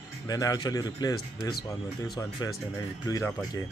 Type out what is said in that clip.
Then I actually replaced this one with this one first, and then it blew it up again.